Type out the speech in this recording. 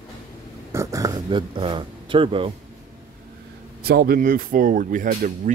The turbo, it's all been moved forward. We had to